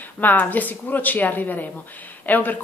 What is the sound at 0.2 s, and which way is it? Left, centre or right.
Speech, left.